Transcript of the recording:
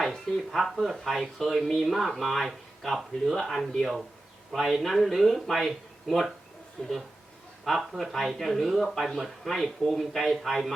ที่พรรคเพื่อไทยเคยมีมากมายกับเหลืออันเดียวไกลนั้นหรือไปหมด พรรคเพื่อไทยจะเหลือไปหมดให้ภูมิใจไทยมา